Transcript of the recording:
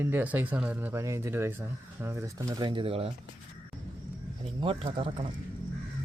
ഇതിന്റെ സൈസാണ് വരുന്നത്, 17 ഇഞ്ചിന്റെ സൈസാണ്. നമുക്ക് ജസ്റ്റ് ഒന്ന് ഡ്രെയിൻ ചെയ്ത് കളയാം. അത് ഇങ്ങോട്ടാണ് കറക്കണം.